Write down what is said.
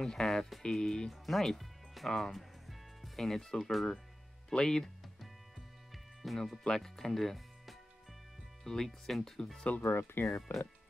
We have a knife, painted silver blade. You know, the black kind of leaks into the silver up here, but